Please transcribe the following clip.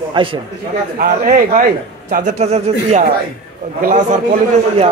আইসেন। আর এই ভাই, চার্জার টার্জার যদি ইয়া গ্লাস আর পলি ইয়া।